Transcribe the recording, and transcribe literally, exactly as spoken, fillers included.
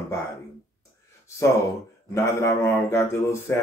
Body. So now that I've got the little